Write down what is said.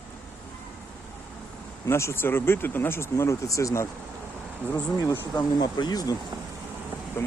Нащо це робити, то нащо встановлювати цей знак? Зрозуміло, що там нема проїзду. Тому